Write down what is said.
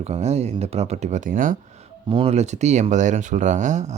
இருக்காங்க. இந்த ப்ராப்பர்ட்டி பார்த்தீங்கன்னா 3,80,000 சொல்கிறாங்க.